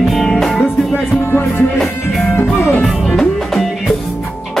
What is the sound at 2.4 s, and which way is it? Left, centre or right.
Music, left.